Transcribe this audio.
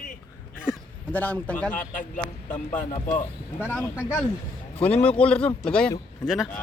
Handa na kami magtanggal. Pangatag lang tamba na po. Handa na kami magtanggal. Kunin mo yung cooler doon. Lagayan. Andiyan na.